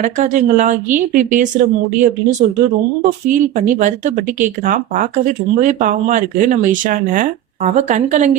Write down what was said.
நடக்காதுங்களா? ஏன் இப்படி பேசுற மோடி அப்படின்னு சொல்லிட்டு ரொம்ப ஃபீல் பண்ணி வருத்தப்பட்டு கேக்குறான். பார்க்கவே ரொம்பவே பாவமா இருக்கு நம்ம இஷானை. அவ கண் கலங்கி.